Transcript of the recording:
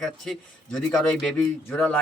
দেখাচ্ছি। যদি কারো এই বেবি জোড়া লাগে।